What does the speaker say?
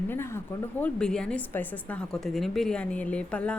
ಎಣ್ಣೆನ ಹಾಕ್ಕೊಂಡು ಹೋಲ್ ಬಿರಿಯಾನಿ ಸ್ಪೈಸಸ್ನ ಹಾಕೋತಿದ್ದೀನಿ. ಬಿರಿಯಾನಿಯಲ್ಲಿ ಪಲಾವ್.